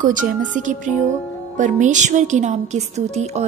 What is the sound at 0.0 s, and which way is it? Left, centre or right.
A woman's voice, right.